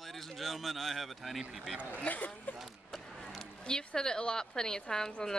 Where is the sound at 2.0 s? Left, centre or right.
Left.